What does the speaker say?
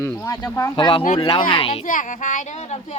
เจ้าของ เพราะว่าหุ้นเราให้ น้ำเสื้อก็ขายเด้อ น้ำเสื้